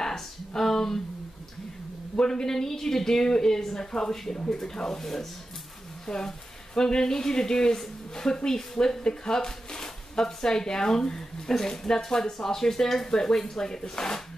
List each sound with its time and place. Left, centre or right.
0.6 s a sound: centre
2.1 s speech: left
3.8 s speech: left
4.1 s speech: centre
6.1 s speech: left